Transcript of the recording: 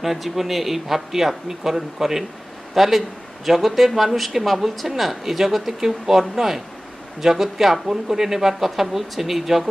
আপনার জীবনে এই ভাবটি আত্মীকরণ করেন, তাহলে জগতের মানুষকে মা বলছেন না, এ জগতে কেউ পর নয়, জগৎকে আপন করে নেবার কথা বলছেন। এই জগৎ।